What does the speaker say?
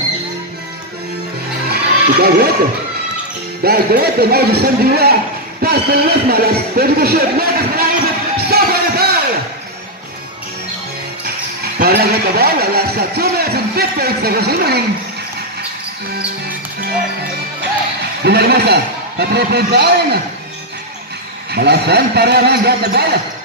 Dagot. Dagot, now to Sandiwa. Pass to Ledesma, last 30 to shoot. Lopez Malaisip, stop on the foul. Para get the ball, last 2 minutes and 58 seconds remaining. Villarmosa, a 3-point line. Malasan, Pereira got the ball.